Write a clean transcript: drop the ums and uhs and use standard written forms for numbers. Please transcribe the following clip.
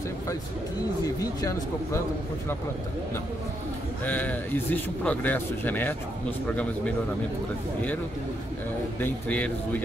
Sempre faz 15, 20 anos que eu planto, vou continuar plantando. Não. Existe um progresso genético nos programas de melhoramento brasileiro, dentre eles o